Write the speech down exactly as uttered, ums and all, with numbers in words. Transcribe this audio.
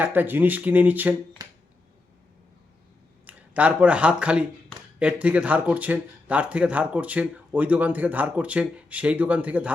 একটা জিনিস কিনে নিচ্ছেন, তারপরে হাত খালি, এর থেকে ধার করছেন, তার থেকে ধার করছেন, ওই দোকান থেকে ধার করছেন, সেই দোকান থেকে ধার।